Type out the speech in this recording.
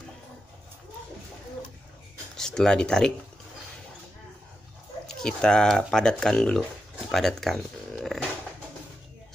Setelah ditarik, kita padatkan dulu, dipadatkan. Nah.